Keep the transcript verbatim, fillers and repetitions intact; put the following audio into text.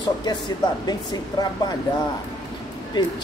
Só quer se dar bem sem trabalhar.